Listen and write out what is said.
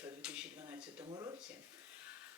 У 2012 році.